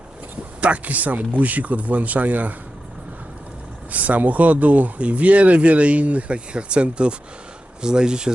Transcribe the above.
Taki sam guzik od włączania samochodu i wiele, wiele innych takich akcentów znajdziecie.